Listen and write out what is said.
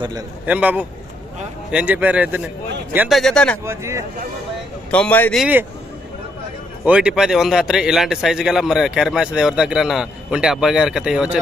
పర్లేదు. ఏం బాబు, ఏం చెప్పారు ఎద్దుని? ఎంత జతనా? 95. ఇవి 110, 110. ఇలాంటి సైజు గల మరి కెరమాసది ఎవరి దగ్గర ఉంటే అబ్బాయి గారికి అయితే ఇవ్వచ్చు.